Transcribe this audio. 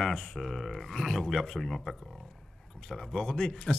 Ne voulait absolument pas comme ça l'aborder.